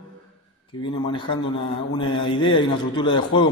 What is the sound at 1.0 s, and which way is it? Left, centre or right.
A man's voice, centre.